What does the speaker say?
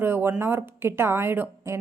ஒரு 1 ஹவர் கிட்ட ஆகிடும்.